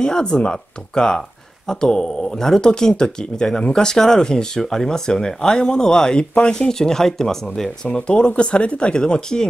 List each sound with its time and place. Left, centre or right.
0.0 s speech: centre